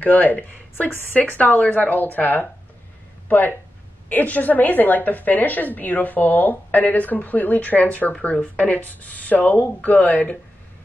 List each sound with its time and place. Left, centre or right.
0.0 s a woman's voice: left